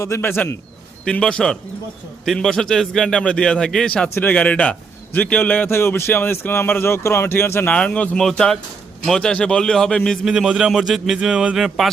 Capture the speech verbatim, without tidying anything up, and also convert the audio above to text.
কতদিন পাইছেন? তিন বছর। তিন বছর চেসিস গ্যারান্টি আমরা দিয়ে থাকি সাত সিটের গাড়িটা। যদি কেউ লেগে থাকে, অবশ্যই আমাদের স্ক্রিন নাম্বারে যোগ করবো। আমার ঠিকানা হচ্ছে নারায়ণগঞ্জ মৌচাক। মৌচাক এসে বললেই হবে মিজমিজি মদিনা মসজিদ, মিজমিজি মদিনার পাশে।